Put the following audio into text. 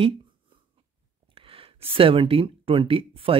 1725।